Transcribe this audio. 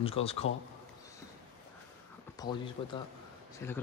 Got us caught. Apologies about that. See, look at.